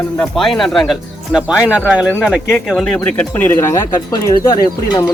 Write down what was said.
இந்த பாய் நாட்டுறாங்க, இந்த பாய் நாட்டுறாங்கலேருந்து அந்த கேக்கை வந்து எப்படி கட் பண்ணியிருக்கிறாங்க, கட் பண்ணி எடுத்து அதை எப்படி நம்ம.